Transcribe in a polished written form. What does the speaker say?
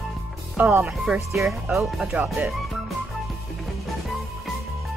Oh, my first year. Oh, I dropped it.